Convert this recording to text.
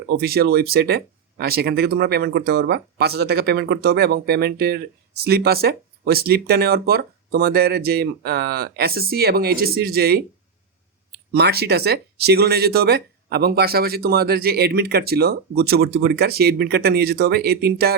Official ওয়েবসাইটে, সেখান থেকে তোমরা পেমেন্ট করতে পারবা। 5,000 টাকা পেমেন্ট করতে হবে এবং পেমেন্টের স্লিপ আছে, ওই স্লিপটা নেওয়ার পর তোমাদের যে এসএসসি এবং এইচএসসির যেই মার্কশিট আছে সেগুলো নিয়ে যেতে হবে এবং পাশাপাশি তোমাদের যে অ্যাডমিট কার্ড ছিল গুচ্ছ ভর্তি পরীক্ষার, সেই অ্যাডমিট কার্ডটা নিয়ে যেতে হবে। এই তিনটা।